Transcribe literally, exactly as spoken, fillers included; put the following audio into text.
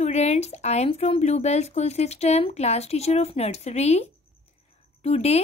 Students, I am from Bluebell School System, class teacher of nursery. Today